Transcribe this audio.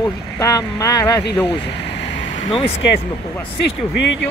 Hoje tá maravilhoso. Não esquece, meu povo, assiste o vídeo.